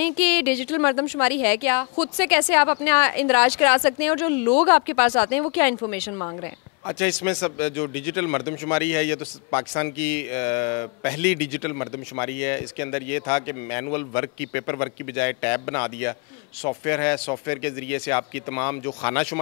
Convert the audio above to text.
कि डिजिटल मरदमशुमारी है क्या, ख़ुद से कैसे आप अपने इंदराज करा सकते हैं और जो लोग आपके पास आते हैं वो क्या इन्फॉर्मेशन मांग रहे हैं? अच्छा, इसमें सब जो डिजिटल मरदमशुमारी है ये तो पाकिस्तान की पहली डिजिटल मरदमशुमारी है। इसके अंदर ये था कि मैनुअल वर्क की, पेपर वर्क की बजाय टैब बना दिया, सॉफ्टवेयर है, सॉफ्टवेयर के ज़रिए से आपकी तमाम जो खाना शुमारी।